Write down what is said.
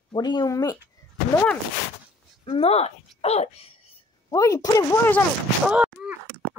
What do you mean? No, I'm not. Why are you putting words on me?